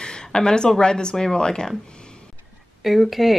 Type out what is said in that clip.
I might as well ride this wave while I can. Okay,